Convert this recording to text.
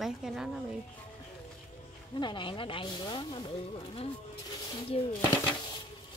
Mấy cái đó nó bị cái này này nó đầy quá, nó bự quá, nó dư rồi.